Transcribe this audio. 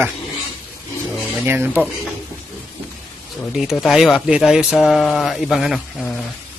So ganyan lang po. So dito tayo, update tayo sa ibang ano.